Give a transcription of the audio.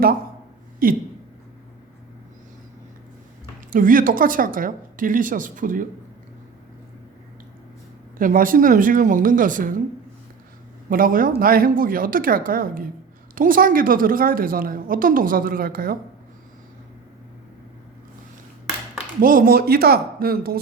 It. 위에 똑같이 할까요? Delicious food요. 네, 맛있는 음식을 먹는 것은 뭐라고요? 나의 행복이. 어떻게 할까요? 여기 동사 한 개 더 들어가야 되잖아요. 어떤 동사 들어갈까요? 뭐, 뭐, 이다는 동사.